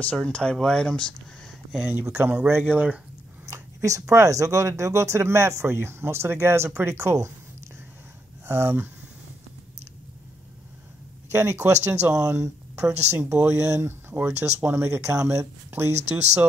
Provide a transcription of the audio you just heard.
Certain type of items, and you become a regular. You'd be surprised. They'll go to the mat for you. Most of the guys are pretty cool. You got any questions on purchasing bullion or just want to make a comment, please do so.